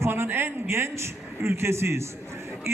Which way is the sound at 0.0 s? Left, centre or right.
Right.